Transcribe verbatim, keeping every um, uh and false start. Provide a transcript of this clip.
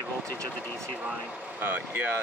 Voltage of the D C line. Uh, yeah.